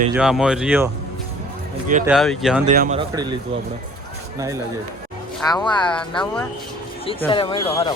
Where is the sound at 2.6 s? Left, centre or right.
Right.